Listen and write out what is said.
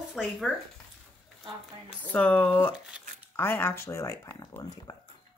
Flavor. Oh, pineapple. So I actually like pineapple. Let me take a bite.